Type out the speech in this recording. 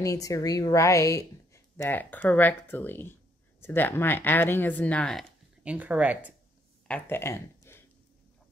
Need to rewrite that correctly so that my adding is not incorrect at the end.